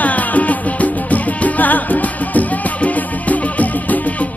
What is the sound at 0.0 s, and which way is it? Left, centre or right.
Music, left.